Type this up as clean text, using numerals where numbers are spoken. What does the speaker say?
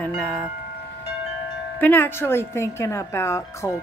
And been actually thinking about cold